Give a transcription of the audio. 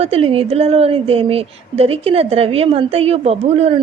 నిధులలోనిదేమి, దొరికిన ద్రవ్యమంతయు బబులోను.